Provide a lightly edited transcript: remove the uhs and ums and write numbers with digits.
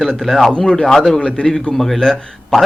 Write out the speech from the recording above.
அவங்களுடைய ஆதரவுகளை தெரிவிக்கும் வகையில பல